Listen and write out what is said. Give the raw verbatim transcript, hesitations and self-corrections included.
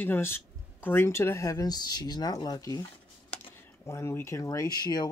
She's gonna scream to the heavens she's not lucky. When we can ratio.